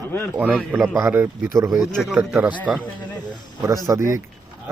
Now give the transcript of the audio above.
অনেকগুলা পাহাড়ের ভিতর হয়ে ছোট্ট একটা রাস্তা, ও রাস্তা দিয়ে।